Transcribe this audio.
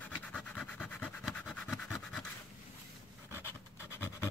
(no speech)